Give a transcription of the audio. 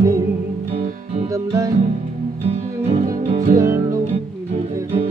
Damlai.